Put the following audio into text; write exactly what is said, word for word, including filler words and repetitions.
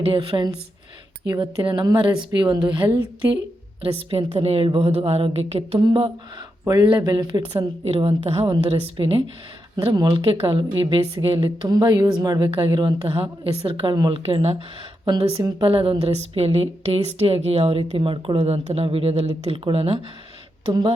Dear friends, ಇವತ್ತಿನ ನಮ್ಮ recipe ಒಂದು ಹೆಲ್ತಿ ರೆಸಿಪಿ ಅಂತಲೇ ಹೇಳ್ಬಹುದು. ಆರೋಗ್ಯಕ್ಕೆ ತುಂಬ ಒಳ್ಳೆ ಬೆನಿಫಿಟ್ಸ್ ಅಂತ ಇರುವಂತಹ ಒಂದು ರೆಸಿಪಿನೇ. ಅಂದರೆ ಮೊಳಕೆ ಕಾಳು ಈ ಬೇಸಿಗೆಯಲ್ಲಿ ತುಂಬ ಯೂಸ್ ಮಾಡಬೇಕಾಗಿರುವಂತಹ ಹೆಸರು ಕಾಳು ಮೊಳಕೆನ ಒಂದು ಸಿಂಪಲ್ ಆದ ಒಂದು ರೆಸಿಪಿಯಲ್ಲಿ ಟೇಸ್ಟಿಯಾಗಿ ಯಾವ ರೀತಿ ಮಾಡ್ಕೊಳ್ಳೋದು ಅಂತ ನಾವು ವಿಡಿಯೋದಲ್ಲಿ ತಿಳ್ಕೊಳ್ಳೋಣ. ತುಂಬ.